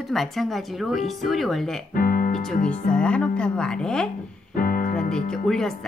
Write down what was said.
또 마찬가지로 이 솔이 원래 이쪽에 있어요. 한 옥타브 아래. 그런데 이렇게 올렸어요.